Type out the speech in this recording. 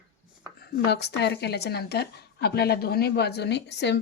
Box तयार केल्याच्या नंतर आपल्याला दोन्ही बाजूने सेम.